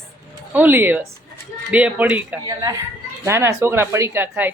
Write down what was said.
હું લઈ આવ્યા? બે પડીકા. નાના છોકરા પડીકા ખાય.